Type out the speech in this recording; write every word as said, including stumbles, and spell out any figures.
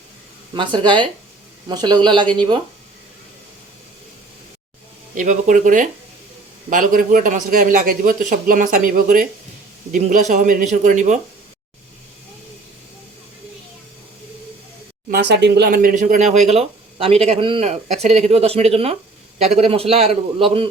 মাছের গায়ে মশলাগুলো লাগিয়ে নিব। এইভাবে করে করে ভালো করে পুরোটা মাছের গায়ে আমি লাগিয়ে দিব। তো সবগুলো মাছ আমি এভাবে করে ডিমগুলো সহ ম্যারিনেশন করে নিব। মাছ আর ডিমগুলো আমার ম্যারিনেশন করে নেওয়া হয়ে গেল। তো আমি এটাকে এখন এক সাইডে রেখে দেবো দশ মিনিটের জন্য, যাতে করে মশলা আর লবণ।